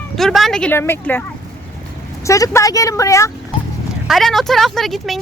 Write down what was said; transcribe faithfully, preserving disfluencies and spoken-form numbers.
Dur ben de geliyorum, bekle. Çocuklar gelin buraya. Aren o taraflara gitmeyin.